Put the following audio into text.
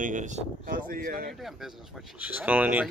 You guys. How's the, It's none of your damn business what she's doing. She's calling you.